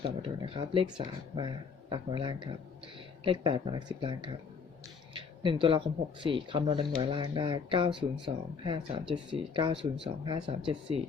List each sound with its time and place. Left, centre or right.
0.2 s speech: centre
5.1 s a sound: centre
6.2 s speech: centre